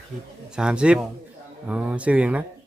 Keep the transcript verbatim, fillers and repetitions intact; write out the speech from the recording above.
สามสิบอ๋อชื่อหยังนะ?